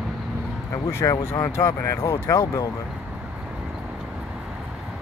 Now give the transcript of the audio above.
I wish I was on top of that hotel building.